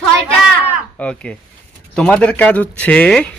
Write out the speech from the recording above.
6টা। ওকে, তোমাদের কাজ হচ্ছে।